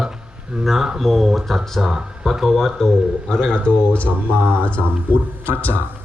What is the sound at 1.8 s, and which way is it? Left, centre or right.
Speech, centre.